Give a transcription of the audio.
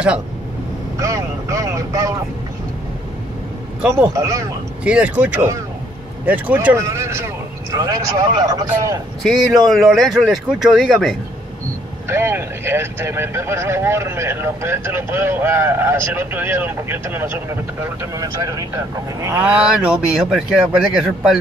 Don Pablo. ¿Cómo? Aló. Sí, le escucho. Le escucho. Lorenzo habla, ¿cómo está, don? Sí, Lorenzo, le escucho, dígame. Don, por favor, te lo puedo hacer otro día, don, porque este me pasó, me último mensaje ahorita con mi niño. Ah, no, mi hijo, pero es que acuérdese que eso es para